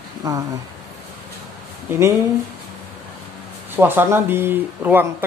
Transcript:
Nah, ini suasana di ruang.